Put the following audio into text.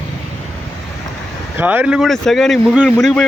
కార్లు కూడా సగానికి మునిగిపోయి.